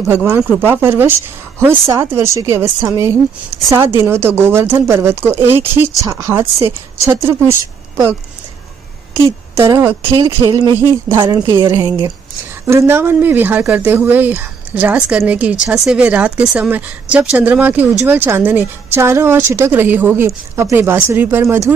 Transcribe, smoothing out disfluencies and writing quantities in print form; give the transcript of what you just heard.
भगवान कृपा परवश हो 7 वर्ष की अवस्था में ही 7 दिनों तो गोवर्धन पर्वत को एक ही हाथ से छत्र पुष्पक की तरह खेल खेल में ही धारण किए रहेंगे। वृंदावन में विहार करते हुए रास करने की इच्छा से वे रात के समय जब चंद्रमा की उज्जवल चांदनी चारों ओर छिटक रही होगी, अपनी बांसुरी पर मधुर।